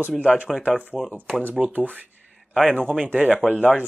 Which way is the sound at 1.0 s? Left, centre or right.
Centre.